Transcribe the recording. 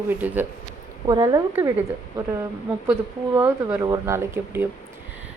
விடுது, ஓரளவுக்கு விடுது. ஒரு 30 பூவாவது வரும் ஒரு நாளைக்கு எப்படியும்.